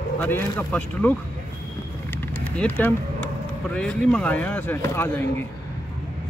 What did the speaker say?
और ये इनका फर्स्ट लुक, ये टेम्परेली मंगाए हैं, ऐसे आ जाएंगे।